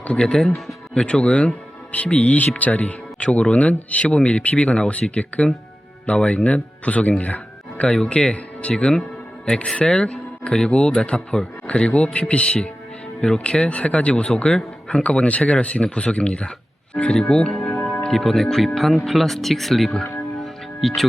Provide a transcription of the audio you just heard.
바꾸게 된 이쪽은 PB 20짜리, 쪽으로는 15mm PB가 나올 수 있게끔 나와 있는 부속입니다. 그러니까 이게 지금 엑셀 그리고 메타폴 그리고 PPC 이렇게 세 가지 부속을 한꺼번에 체결할 수 있는 부속입니다. 그리고 이번에 구입한 플라스틱 sleeve, 이쪽.